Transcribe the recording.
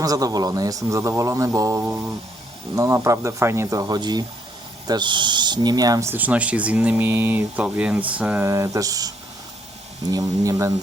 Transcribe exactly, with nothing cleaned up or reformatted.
Zadowolony, jestem zadowolony, bo no naprawdę fajnie to chodzi. Też nie miałem styczności z innymi, to więc e, też nie, nie będę.